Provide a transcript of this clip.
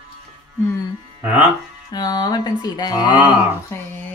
อืม Ja. อ๋อ มันเป็นสีแดง อ่า โอเค